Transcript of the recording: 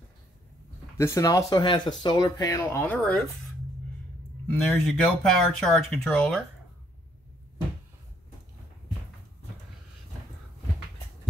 This one also has a solar panel on the roof. And there's your GoPower charge controller.